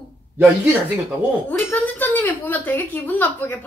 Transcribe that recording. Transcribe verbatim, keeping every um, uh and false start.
야, 이게 잘생겼다고? 우리 편집자님이 보면 되게 기분 나쁘게.